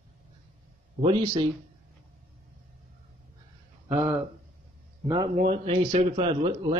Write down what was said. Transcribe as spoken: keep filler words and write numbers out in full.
What do you see? Uh, not one, any certified.